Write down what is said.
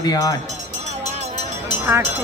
8. 8.